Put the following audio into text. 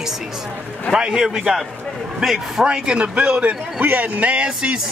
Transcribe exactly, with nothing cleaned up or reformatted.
Right here we got Big Frank in the building. We at Nancy's.